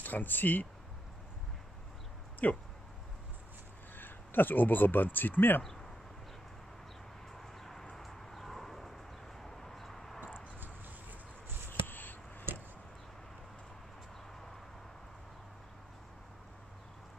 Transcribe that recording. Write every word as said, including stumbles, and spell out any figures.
Dran ziehe, jo, das obere Band zieht mehr.